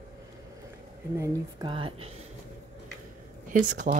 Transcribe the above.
And then you've got his closet.